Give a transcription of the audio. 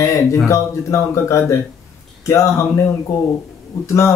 हैं, जिनका जितना उनका कद है, क्या हमने उनको उतना?